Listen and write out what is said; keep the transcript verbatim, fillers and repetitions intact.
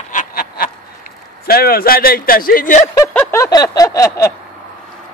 Sai, meu, sai daí que tá cheio de...